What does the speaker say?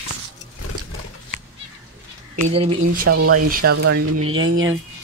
इधर भी इंशाल्लाह इंशाल्लाह मिल जाएंगे हमें।